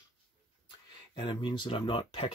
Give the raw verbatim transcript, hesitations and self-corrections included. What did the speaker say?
And it means that I'm not pecking.